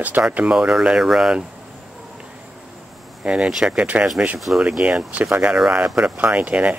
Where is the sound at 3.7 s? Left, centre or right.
Right.